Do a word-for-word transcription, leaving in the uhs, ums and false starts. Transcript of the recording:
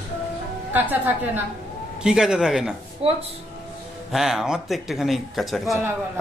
কাঁচা থাকে না। কি কাঁচা থাকে না? পোচ। হ্যাঁ, আমার তো একটুখানি কাঁচা কাঁচা। গলা গলা।